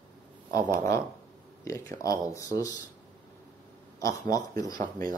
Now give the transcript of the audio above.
Avara, deyək ki, ağılsız, axmaq bir uşaq meydana.